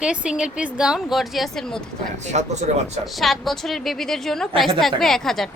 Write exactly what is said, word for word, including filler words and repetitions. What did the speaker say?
Single piece gown গর্জিয়াসের মধ্যে থাকবে। হ্যাঁ, সাত বছরের বাচ্চা। সাত বছরের বেবিদের জন্য প্রাইস থাকবে এক হাজার।